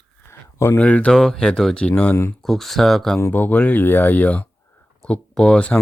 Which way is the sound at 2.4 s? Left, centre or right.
Centre.